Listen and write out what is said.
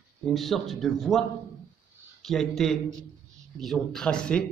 Une sorte de voie qui a été, disons, tracée.